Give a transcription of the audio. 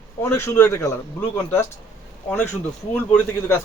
অনেক সুন্দর একটা colour, blue contrast, অনেক সুন্দর, ফুল বডিতে কিন্তু কাজ।